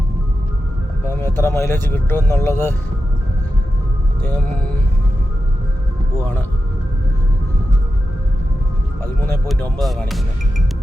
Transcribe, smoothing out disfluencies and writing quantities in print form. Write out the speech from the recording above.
അപ്പം എത്ര മൈലേജ് കിട്ടുമെന്നുള്ളത് അദ്ദേഹം പോവാണ്. 13.9 കാണിക്കുന്നത്.